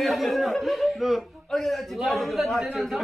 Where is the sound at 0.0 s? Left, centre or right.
Centre.